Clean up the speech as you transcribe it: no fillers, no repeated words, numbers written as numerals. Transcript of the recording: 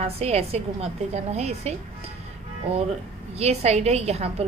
से ऐसे घुमाते जाना है इसे, और ये साइड है यहाँ पर।